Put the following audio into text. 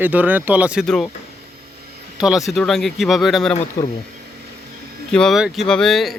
এই ধরনের তলা ছিদ্র টাঙ্কি কীভাবে এটা মেরামত করব, কিভাবে কিভাবে।